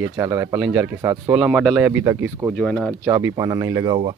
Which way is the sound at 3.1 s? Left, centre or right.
Centre.